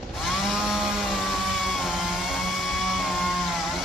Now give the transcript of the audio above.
(no speech)